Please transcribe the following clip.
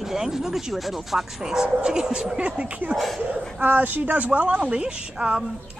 Dang, look at you with a little fox face. She is really cute. She does well on a leash.